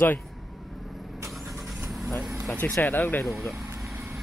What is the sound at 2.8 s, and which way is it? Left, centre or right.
Speech, left.